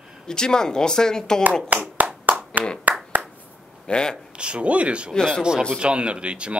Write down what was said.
1万5000登録。うん。ね。すごいですよね。いや、すごいです。サブチャンネルで1万。